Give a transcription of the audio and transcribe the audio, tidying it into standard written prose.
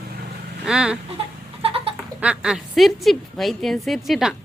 ஆ ஆ ஆ சிரிச்சு பைத்தியம் சிரிச்சிட்டான்.